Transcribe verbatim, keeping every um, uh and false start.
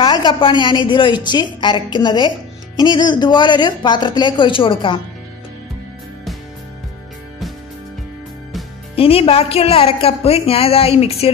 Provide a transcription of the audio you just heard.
കാൽ കപ്പാണ് ഞാൻ ഇതിലൊഴിച്ച് അരയ്ക്കുന്നത്. ഇനി ഇത് ഇതുപോലൊരു പാത്രത്തിലേക്ക് ഒഴിച്ചു കൊടുക്കാം. ഇനി ബാക്കിയുള്ള അരക്കപ്പ് ഞാനിതാ ഈ മിക്സിയുടെ